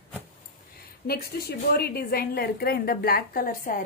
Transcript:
Next shibori டிசைன்ல இருக்கிற இந்த Black colour saree.